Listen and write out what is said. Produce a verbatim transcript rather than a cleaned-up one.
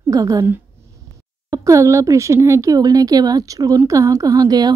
गगन। आपका अगला प्रश्न है कि उड़ने के बाद चुलगुन कहाँ कहाँ गया?